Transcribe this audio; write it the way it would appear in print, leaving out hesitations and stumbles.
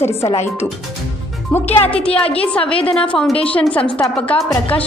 ಆಚರಿಸಲಾಯಿತು. ಮುಖ್ಯ ಅತಿಥಿಯಾಗಿ ಸಂವೇದನಾ ಫೌಂಡೇಶನ್ ಸಂಸ್ಥಾಪಕ ಪ್ರಕಾಶ್.